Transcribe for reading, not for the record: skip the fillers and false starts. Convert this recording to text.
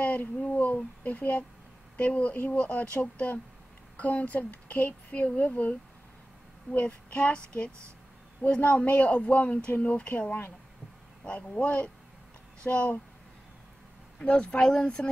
We will, if we have, they will, he will choke the currents of the Cape Fear River with caskets, was now mayor of Wilmington, North Carolina. Like, what? So, there was violence in the